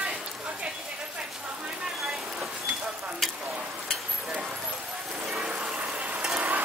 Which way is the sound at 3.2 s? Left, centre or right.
Centre.